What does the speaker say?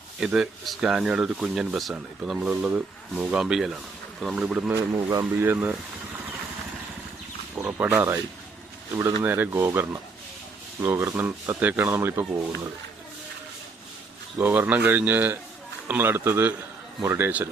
ഇത് സ്കാനിയുടെ ഒരു കുഞ്ഞൻ ബസ്സാണ്. ഇപ്പോൾ നമ്മളുള്ളത് മൂകാംബികയിലാണ്. അപ്പോൾ നമ്മളിവിടുന്ന് മൂകാംബികയിൽ നിന്ന് പുറപ്പെടാറായി. ഇവിടുന്ന് നേരെ ഗോകർണത്തേക്കാണ് നമ്മളിപ്പോൾ പോകുന്നത്. ഗോകർണം കഴിഞ്ഞ് നമ്മളടുത്തത് മുരുടേശ്വരം.